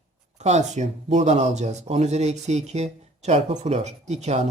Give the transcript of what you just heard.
Kalsiyum buradan alacağız. 10 üzeri eksi 2 çarpı flor. 2A'nın.